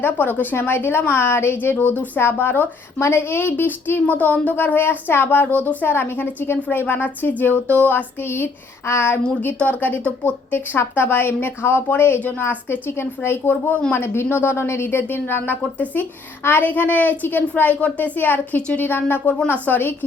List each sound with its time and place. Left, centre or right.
0.0 s speech: left
9.4 s speech: left